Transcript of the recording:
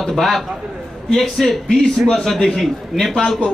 सद्भाव 120 वर्षदेखि नेपालको।